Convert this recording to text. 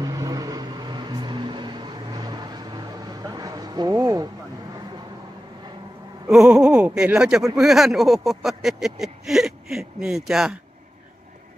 โอ้ โอ้ เห็นแล้วจ้ะเพื่อนๆ โอ้ย นี่จ้ะ